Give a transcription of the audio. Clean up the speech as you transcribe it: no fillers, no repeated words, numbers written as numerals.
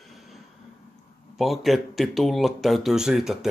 Paketti tulla, täytyy siitä.